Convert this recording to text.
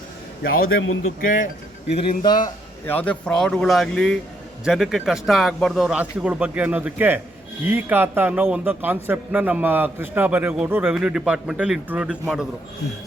ಯಾವುದೇ ಮುಂದಕ್ಕೆ ಇದರಿಂದ ಯಾವುದೇ ಫ್ರಾಡ್ಗಳಾಗಲಿ, ಜನಕ್ಕೆ ಕಷ್ಟ ಆಗಬಾರ್ದು ಅವ್ರ ಆಸ್ತಿಗಳ ಬಗ್ಗೆ ಅನ್ನೋದಕ್ಕೆ ಈ ಖಾತಾ ಅನ್ನೋ ಒಂದು ಕಾನ್ಸೆಪ್ಟನ್ನ ನಮ್ಮ ಕೃಷ್ಣ ಬೈರೇಗೌಡರು ರೆವಿನ್ಯೂ ಡಿಪಾರ್ಟ್ಮೆಂಟಲ್ಲಿ ಇಂಟ್ರೊಡ್ಯೂಸ್ ಮಾಡಿದ್ರು.